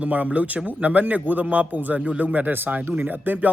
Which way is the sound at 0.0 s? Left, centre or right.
Right.